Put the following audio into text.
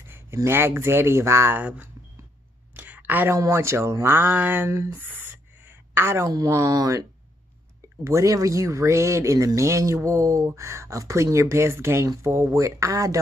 Mackdaddy vibe. I don't want your lines. I don't want whatever you read in the manual of putting your best game forward.